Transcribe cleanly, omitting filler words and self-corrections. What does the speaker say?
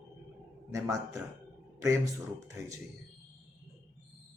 ને માત્ર પ્રેમ સ્વરૂપ થઈ જઈએ.